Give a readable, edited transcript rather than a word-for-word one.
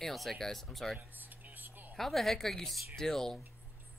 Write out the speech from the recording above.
Hang on a sec, guys. I'm sorry. How the heck are you still...